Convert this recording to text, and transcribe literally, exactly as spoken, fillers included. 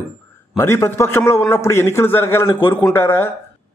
మరీ ప్రతిపక్షంలో ఉన్నప్పుడు ఎన్నికలు జరగాలని కోరుకుంటారా?